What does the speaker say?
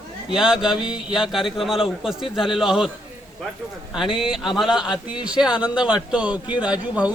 या गावी या कार्यक्रमाला उपस्थित झालेलो आहोत आणि आम्हाला अतिशय आनंद वाटतो की राजू भाऊ.